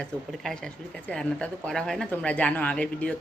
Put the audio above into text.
উপরে খায় শাশুড়ির কাছে, রান্নাটা তো করা হয় না, তোমরা জানো আগের ভিডিও।